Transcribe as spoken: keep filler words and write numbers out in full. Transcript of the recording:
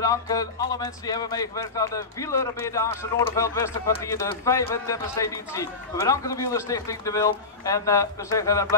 Bedanken alle mensen die hebben meegewerkt aan de Wielermeerdaagse Noordenveld Westerkwartier, de vijfendertigste editie. We bedanken de Wielerstichting De Wil en uh, we zeggen.